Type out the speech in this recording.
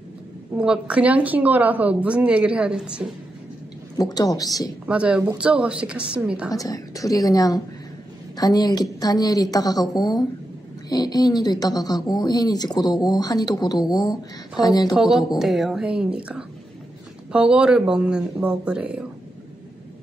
뭔가 그냥 킨 거라서 무슨 얘기를 해야 될지. 목적 없이. 맞아요. 목적 없이 켰습니다. 맞아요. 둘이 그냥 다니엘이 있다가 가고 혜인이도 있다가 가고 혜인이 이제 곧 오고 한이도 곧 오고 다니엘도 곧 오고. 버거대요, 혜인이가. 버거를 먹으래요.